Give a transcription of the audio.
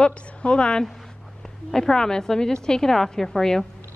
Oops, hold on. I promise. Let me just take it off here for you.